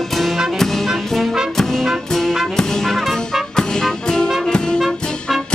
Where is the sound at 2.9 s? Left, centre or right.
Centre.